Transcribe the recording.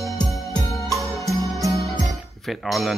Fade on lên.